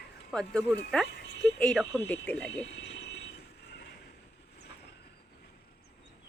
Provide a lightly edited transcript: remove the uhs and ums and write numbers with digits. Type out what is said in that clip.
পদ্মবনটা ঠিক এই রকম দেখতে লাগে।